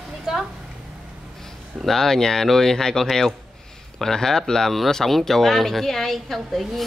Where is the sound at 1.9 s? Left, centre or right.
Centre.